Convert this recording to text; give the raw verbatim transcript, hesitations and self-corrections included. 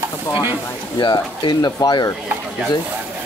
A bar, right? Yeah, in the fire. You see?